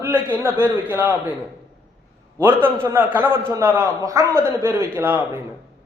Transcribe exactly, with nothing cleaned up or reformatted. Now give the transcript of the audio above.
பிள்ளைக்கு என்ன பேர் வைக்கலாம் அப்படின்னு. ஒருத்தவங்க சொன்னா, கணவர் சொன்னாராம், முஹம்மதுன்னு பேர் வைக்கலாம் அப்படின்னு.